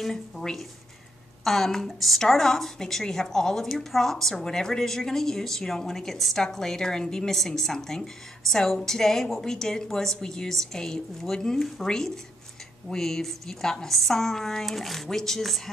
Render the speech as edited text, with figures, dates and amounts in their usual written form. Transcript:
Wreath. Start off, make sure you have all of your props or whatever it is you're going to use. You don't want to get stuck later and be missing something. So today what we did was we used a wooden wreath. We've gotten a sign, a witch's hat.